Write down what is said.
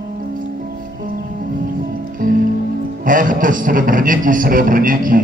Ach, te srebrniki, srebrniki.